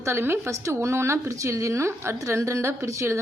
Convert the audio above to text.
கொடுத்தாலுமே ஃபஸ்ட்டு ஒன்று ஒன்றா பிரித்து எழுதிடணும். அடுத்து ரெண்டு ரெண்டாக பிரித்து எழுதணும்.